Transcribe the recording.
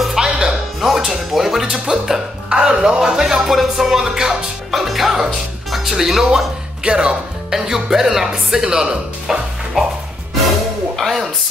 Find them. No, Johnny boy, where did you put them? I don't know. I think I put them somewhere on the couch. On the couch? Actually, you know what? Get up, and you better not be sitting on them. Oh, I am so